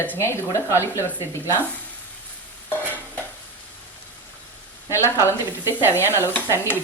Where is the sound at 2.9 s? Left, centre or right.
Left.